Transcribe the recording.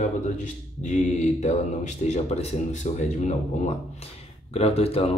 Gravador de tela não esteja aparecendo no seu Redmi 9. Vamos lá. O gravador de tela não